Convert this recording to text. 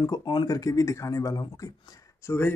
को ऑन करके भी दिखाने वाला हूँ। Okay so guys.